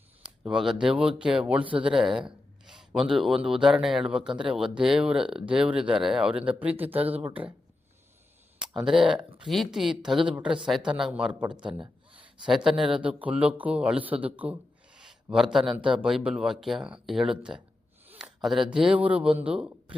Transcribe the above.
ಇವಾಗ ದೆವ್ವಕ್ಕೆ ಹೋಲ್ಸಿದ್ರೆ ಒಂದು ಉದಾಹರಣೆ ಹೇಳ್ಬೇಕಂದ್ರೆ, ಇವಾಗ ದೇವರಿದ್ದಾರೆ, ಅವರಿಂದ ಪ್ರೀತಿ ತೆಗೆದುಬಿಟ್ರೆ, ಅಂದರೆ ಪ್ರೀತಿ ತೆಗೆದುಬಿಟ್ರೆ ಸೈತಾನಾಗಿ ಮಾರ್ಪಡ್ತಾನೆ. ಸೈತಾನ ಇರೋದು ಕೊಲ್ಲೋಕ್ಕೂ ಅಳಿಸೋದಕ್ಕೂ ಬರ್ತಾನೆ ಅಂತ ಬೈಬಲ್ ವಾಕ್ಯ ಹೇಳುತ್ತೆ. ಆದರೆ ದೇವರು ಬಂದು.